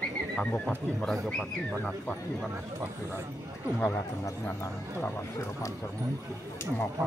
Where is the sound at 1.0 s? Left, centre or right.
Centre.